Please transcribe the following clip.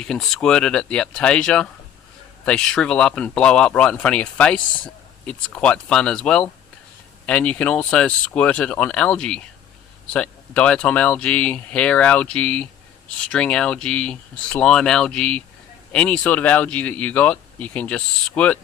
You can squirt it at the Aiptasia. They shrivel up and blow up right in front of your face. It's quite fun as well. And you can also squirt it on algae. So diatom algae, hair algae, string algae, slime algae, any sort of algae that you got, you can just squirt.